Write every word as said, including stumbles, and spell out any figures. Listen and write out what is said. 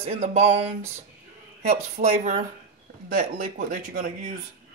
In the bones, helps flavor that liquid that you're gonna use.